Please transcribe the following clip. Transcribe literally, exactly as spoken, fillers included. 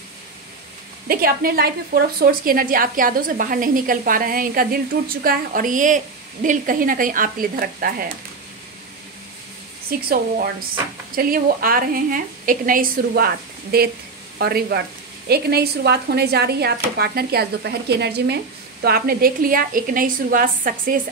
देखिए अपने लाइफ में four of swords की एनर्जी आपकी यादों से बाहर नहीं निकल पा रहे हैं, इनका दिल टूट चुका है और ये दिल कहीं ना कहीं आपके लिए धड़कता है। Six of wands, चलिए वो आ रहे हैं, एक नई शुरुआत, डेथ और रिवर्थ, एक नई शुरुआत होने जा रही है आपके पार्टनर की आज दोपहर की एनर्जी में। तो आपने देख लिया एक नई शुरुआत, सक्सेस।